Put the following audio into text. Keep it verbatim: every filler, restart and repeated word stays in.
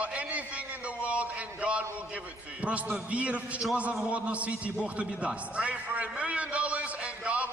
Anything in the world and God will give it to you. Просто вір в що завгодно в світі, і Бог тобі дасть. Pray for a million dollars and God